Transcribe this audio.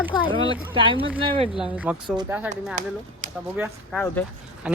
अरे, मला टाइमच नाही भेटला मग. सो त्यासाठी मी आलेलो. आता बघूया काय होतंय. आणि.